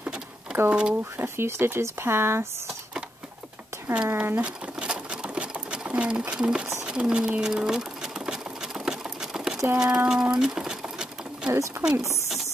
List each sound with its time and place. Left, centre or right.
0.7 s speech: centre
1.1 s speech: right
3.9 s speech: centre
4.4 s sewing machine: centre
9.8 s speech: centre
10.3 s a sound: centre
11.8 s speech: right